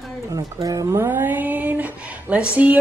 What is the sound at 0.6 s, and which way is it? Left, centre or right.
Speech, right.